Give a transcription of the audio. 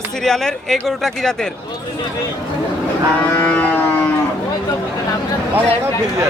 সিরিয়ালের এই গরুটা কি জাতের?